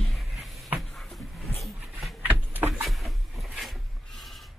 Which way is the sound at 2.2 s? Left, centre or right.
Right.